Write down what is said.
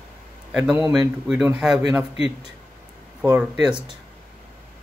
At the moment, we don't have enough kit for test.